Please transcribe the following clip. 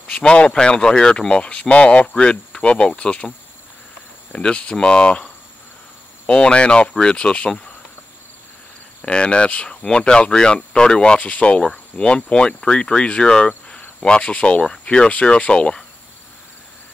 Smaller panels are here to my small off-grid 12-volt system, and this is to my on and off-grid system, and that's 1,330 watts of solar, 1.330 watts of solar, Kyocera solar.